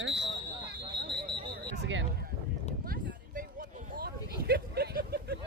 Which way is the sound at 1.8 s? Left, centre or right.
Right.